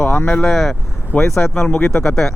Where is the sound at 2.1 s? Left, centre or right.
Centre.